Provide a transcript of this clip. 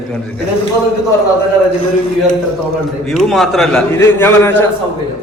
പിന്നെ ഇതിപ്പോ നിങ്ങൾക്ക് തുറന്നാൽ തന്നെ അറിയാം ഇതിന്റെ ഒരു വ്യൂ എത്രത്തോളം ഉണ്ട്. വ്യൂ മാത്രല്ല, ഇത് ഞാൻ പറഞ്ഞ സൗകര്യം.